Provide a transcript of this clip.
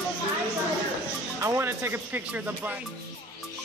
I want to take a picture of the bike.